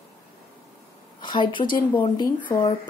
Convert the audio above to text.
Hydrogen bonding for